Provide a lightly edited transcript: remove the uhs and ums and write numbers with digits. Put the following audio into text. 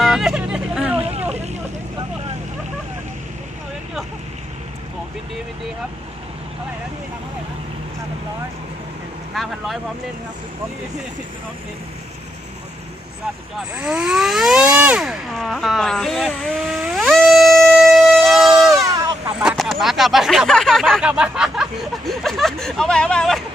ยังอยู่ยังอยู่ยังอยู่ยังอยู่ยังอยู่โอ้บินดีบินดีครับ เท่าไหร่นะพี่ทำเท่าไหร่นะ5,100 5,100พร้อมเล่นครับพร้อมบินพร้อมบินสุดยอดสุดยอด ปล่อยขึ้นเลยกลับมากลับมากลับมากลับมากลับมากลับมาเอาไปเอาไปเอาไป